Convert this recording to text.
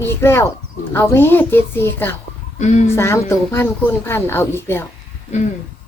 อีกแล้ว เอาแม่749 สามตัวพันคูณพันเอาอีกแล้ว อืม